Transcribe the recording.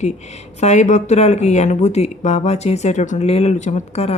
సాయి భక్తురాలకి ఈ అనుభూతి, బాబా చేసేటటువంటి లీలలు, చమత్కారాలు.